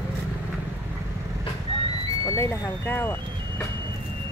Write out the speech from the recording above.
Còn đây là hàng cao ạ.